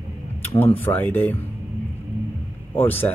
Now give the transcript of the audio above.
On Friday or Saturday.